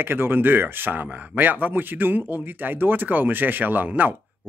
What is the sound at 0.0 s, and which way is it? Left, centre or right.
Speech, right.